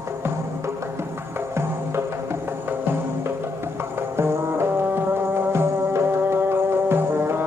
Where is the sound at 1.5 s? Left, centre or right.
Right.